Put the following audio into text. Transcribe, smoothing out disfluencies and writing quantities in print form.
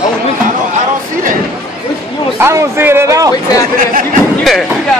I don't see that. I don't see it at all. Wait till after this. You got.